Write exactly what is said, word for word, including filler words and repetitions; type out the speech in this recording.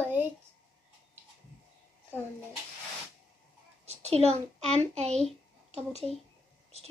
Oh no. It's too long. M A double T. It's too